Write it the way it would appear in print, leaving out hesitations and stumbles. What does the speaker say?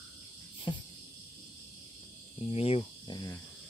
Miêu.